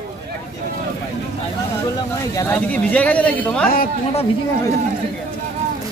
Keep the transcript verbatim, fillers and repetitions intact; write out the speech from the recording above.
ভিজে গেছে নাকি তোমার? হ্যাঁ, তোমারটা ভিজে গেছে।